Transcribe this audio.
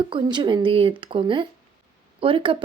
கொஞ்சம் வெந்தயம் எடுத்துக்கோங்க. ஒரு கப்.